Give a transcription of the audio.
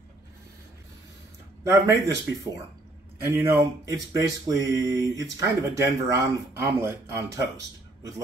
Now, I've made this before, and you know, it's kind of a Denver omelet on toast with